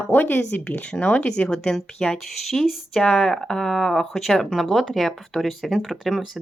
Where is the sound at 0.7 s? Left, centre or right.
Left.